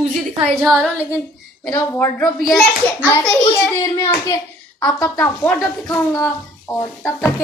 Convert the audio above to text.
ही दिखाई जा रहा हूँ, लेकिन मेरा वार्डरोब भी है। मैं कुछ देर में आके आपका अपना वार्डरोब दिखाऊंगा और तब तक।